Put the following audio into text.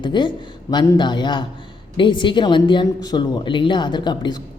வந்தாயா, டேய் சீக்கிரம் வந்தியான்னு சொல்லுவோம் இல்லைங்களா? அதற்கு அப்படி.